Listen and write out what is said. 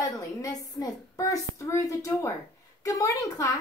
Suddenly, Miss Smith burst through the door. Good morning, class.